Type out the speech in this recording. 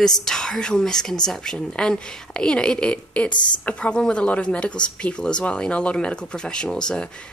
This total misconception. And, you know, it's a problem with a lot of medical people as well. You know, a lot of medical professionals are